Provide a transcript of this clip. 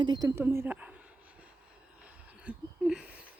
Dito tumira.